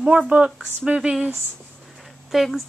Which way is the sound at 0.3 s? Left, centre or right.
Right.